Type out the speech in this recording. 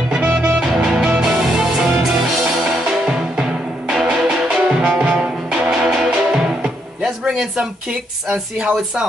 Let's bring in some kicks and see how it sounds.